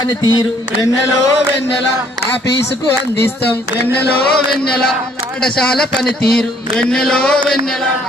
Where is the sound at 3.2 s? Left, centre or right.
Left.